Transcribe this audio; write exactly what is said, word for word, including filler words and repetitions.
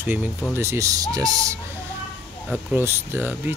Swimming pool. This is just across the beach.